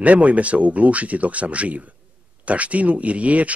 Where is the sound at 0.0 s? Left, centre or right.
Right.